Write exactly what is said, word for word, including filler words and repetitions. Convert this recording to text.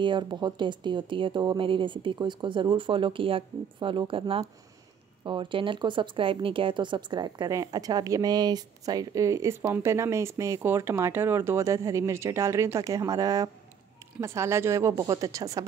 है और बहुत टेस्टी होती है। तो मेरी रेसिपी को इसको ज़रूर फॉलो किया फॉलो करना और चैनल को सब्सक्राइब नहीं किया है तो सब्सक्राइब करें। अच्छा, अब ये मैं इस साइड इस फॉर्म पे ना मैं इसमें एक और टमाटर और दो अदद हरी मिर्चें डाल रही हूँ ताकि हमारा मसाला जो है वो बहुत अच्छा सा।